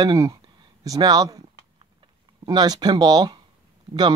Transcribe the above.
And his mouth, nice pinball gum.